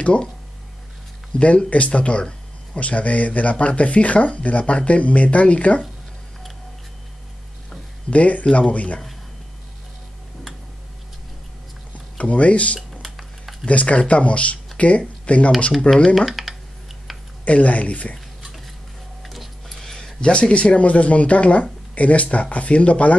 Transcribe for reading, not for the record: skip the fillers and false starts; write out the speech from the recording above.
Del estator, o sea, de la parte fija, de la parte metálica de la bobina. Como veis, descartamos que tengamos un problema en la hélice. Ya si quisiéramos desmontarla, en esta, haciendo palanca,